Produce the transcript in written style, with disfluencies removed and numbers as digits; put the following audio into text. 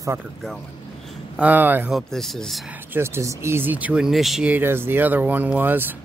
Fucker going. Oh, I hope this is just as easy to initiate as the other one was.